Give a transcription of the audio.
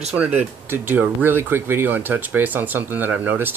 Just wanted to do a really quick video and touch base on something that I've noticed.